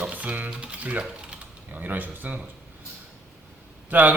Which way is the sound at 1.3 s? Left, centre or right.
Right.